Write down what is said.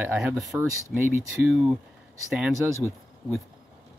I had the first maybe two stanzas with